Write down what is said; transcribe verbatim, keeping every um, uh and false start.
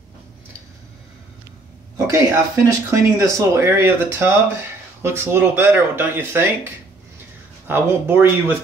Okay, I finished cleaning this little area of the tub. Looks a little better, don't you think? I won't bore you with